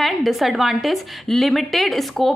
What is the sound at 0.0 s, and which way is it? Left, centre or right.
A woman's voice, centre.